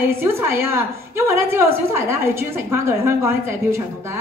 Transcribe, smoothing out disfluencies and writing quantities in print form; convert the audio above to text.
小齊啊，因為咧知道小齊咧係專程翻到嚟香港喺謝票場同大家。